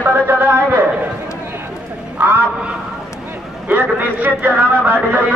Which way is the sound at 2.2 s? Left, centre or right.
Right.